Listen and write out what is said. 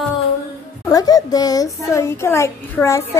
Look at this. So you can like press it.